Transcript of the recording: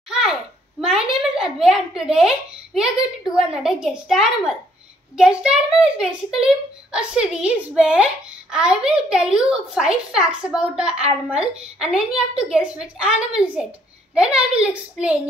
Hi, my name is Advay and today we are going to do another Guess the Animal. Guess the Animal is basically a series where I will tell you 5 facts about the animal and then you have to guess which animal is it. Then I will explain.